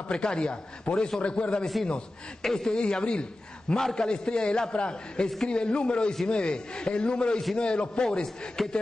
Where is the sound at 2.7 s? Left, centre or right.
Left.